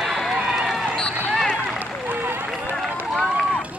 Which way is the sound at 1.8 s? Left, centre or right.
Right.